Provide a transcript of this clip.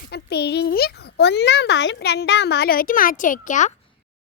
പിഴിഞ്ഞ് ഒന്നാം പാലും രണ്ടാം പാലും ആയിട്ട് മാറ്റി വയ്ക്കാം.